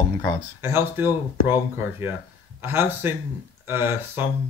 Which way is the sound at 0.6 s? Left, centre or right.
Centre.